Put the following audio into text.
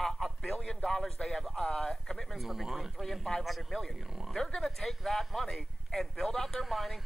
$1 billion. They have commitments for between 300 and 500 million. They're going to take that money and build out their mining.